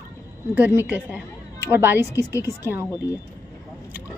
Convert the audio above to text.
गर्मी कैसा है और बारिश किसके किसके यहाँ हो रही है।